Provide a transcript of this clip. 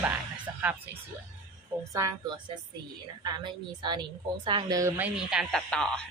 บาทนะสภาพสวยๆโครงสร้างตัวแชสซีนะคะ ไม่มีสนิมโครงสร้างเดิมไม่มีการตัดต่อ